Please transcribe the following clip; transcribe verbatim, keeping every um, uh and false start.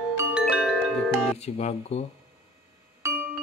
দেখুন লিখছি ভাগ্য।